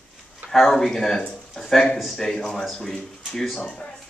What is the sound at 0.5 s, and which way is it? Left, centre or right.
Speech, centre.